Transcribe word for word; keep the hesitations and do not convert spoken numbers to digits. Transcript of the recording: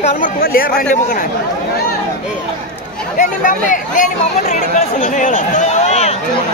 ಕಾಲ್ ಮಾಡ್ಕೊ ಲೇರ್ ರಂಡಿ ಮಗನ. ಏ ನಿಮ್ಮ ಅಮ್ಮ, ಏ ನಿಮ್ಮ ಅಮ್ಮನ ಹಿಡಿ ಕಳಿಸಲ್ಲ ಹೇಳ.